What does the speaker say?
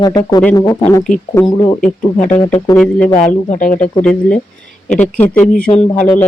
ঘাটা করে নেবো, কেন কি কুমড়ো একটু ঘাটা ঘাটা করে দিলে বা আলু ঘাটা ঘাটা করে দিলে এটা খেতে ভীষণ ভালো লাগে।